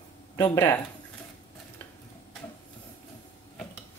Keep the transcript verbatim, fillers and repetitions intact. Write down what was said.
Dobré.